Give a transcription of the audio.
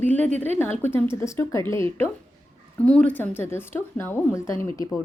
ಇಲ್ಲದಿದ್ದರೆ 4 ಚಮಚದಷ್ಟು ಕಡಲೆ ಹಿಟ್ಟು, 3 ಚಮಚದಷ್ಟು ನಾವು ಮುಲ್ತಾನಿ ಮಿಟ್ಟಿ ಪೌಡರ್.